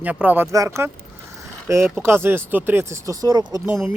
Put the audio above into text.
Права дверка. Показує 130-140, одному.